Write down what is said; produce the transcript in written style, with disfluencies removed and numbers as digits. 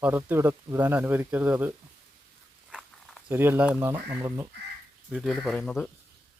പടർത്തി വിടാൻ അനുവദിക്കരുത്, അത് ശരിയല്ല എന്നാണ് നമ്മളിന്ന് വീഡിയോയിൽ പറയുന്നത്.